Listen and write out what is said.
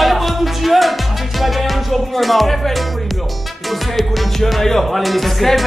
Aí, mano, diante. A gente vai ganhar no jogo normal. Se inscreve aí, Coringão. Você aí, corintiano aí, ó. Olha, ele vai Se inscreve.